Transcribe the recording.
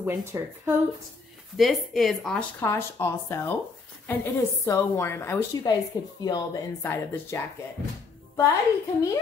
Winter coat. This is Oshkosh also, and it is so warm. I wish you guys could feel the inside of this jacket. Buddy, come here.